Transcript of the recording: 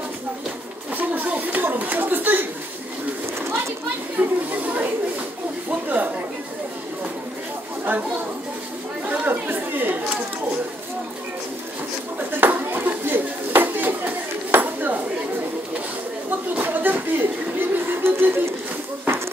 Ушел, ушел в сторону. Что ж ты стоишь? Вот так. А, ребят, быстрее, тут долго. Вот так, вот тут бей, бей, бей. Вот так. Вот тут, один бей. Бей, бей, бей, бей, бей, бей.